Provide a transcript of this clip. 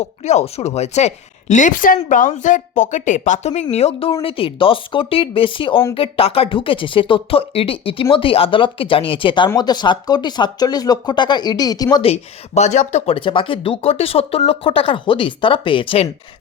প্রক্রিয়াও শুরু হয়েছে। লিপস অ্যান্ড বাউন্ডসের পকেটে প্রাথমিক নিয়োগ দুর্নীতির 10 কোটির বেশি অঙ্কের টাকা ঢুকেছে, সে তথ্য ইডি ইতিমধ্যেই আদালতকে জানিয়েছে। তার মধ্যে 7 কোটি 47 লক্ষ টাকা ইডি ইতিমধ্যেই বাজেয়াপ্ত করেছে, বাকি 2 কোটি 70 লক্ষ টাকার হদিস তারা পেয়েছেন।